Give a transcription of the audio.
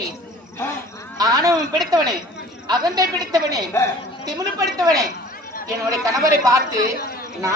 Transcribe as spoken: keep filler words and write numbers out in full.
ஆணவம் பிடித்தவனே, அகந்தை பிடித்தவனே, திமிரு பிடித்தவனே, என்னுடைய கணவரை பார்த்து.